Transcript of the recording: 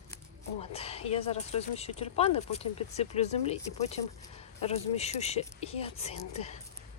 От, я зараз розміщу тюльпани, потім підсиплю землі і потім розміщу ще гіацинти.